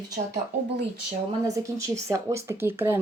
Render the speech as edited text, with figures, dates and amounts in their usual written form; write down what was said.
Дівчата, обличчя. У мене закінчився ось такий крем.